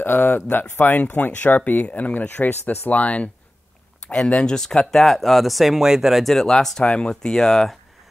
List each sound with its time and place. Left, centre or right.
0.0 s speech: left; by 6.3 s centre
6.3 s speech: centre
6.8 s speech: left